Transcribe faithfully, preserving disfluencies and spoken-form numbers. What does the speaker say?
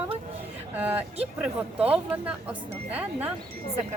Е, І приготовлена основне на.